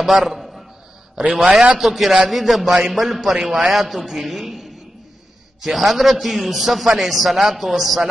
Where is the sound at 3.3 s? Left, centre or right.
Centre.